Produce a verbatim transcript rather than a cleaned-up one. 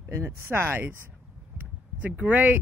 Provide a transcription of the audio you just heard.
In its size. It's a great